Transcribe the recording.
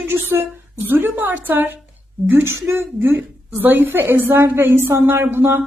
Üçüncüsü, zulüm artar. Güçlü zayıfı ezer ve insanlar buna